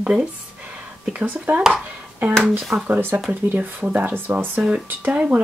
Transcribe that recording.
this because of that, and I've got a separate video for that as well. So today what